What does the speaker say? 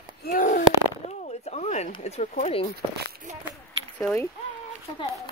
No, it's on. It's recording. Silly.